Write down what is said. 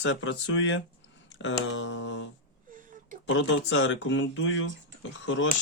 Все працює. Продавця рекомендую. Хороший.